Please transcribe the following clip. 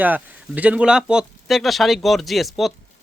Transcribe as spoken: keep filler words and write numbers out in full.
ডিজাইনগুলো প্রত্যেকটা শাড়ি গর্জিয়াস।